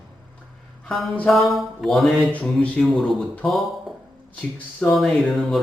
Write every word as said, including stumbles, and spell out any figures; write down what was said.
항상 원의 중심으로부터 직선에 이르는 거리.